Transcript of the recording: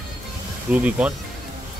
Rubicon.